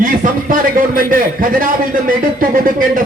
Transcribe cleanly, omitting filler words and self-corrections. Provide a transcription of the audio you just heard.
ഈ സംസ്ഥാന ഗവൺമെന്റ് ഖജനാവിൽ നിന്ന് എടുത്തു കൊടുക്കേണ്ട.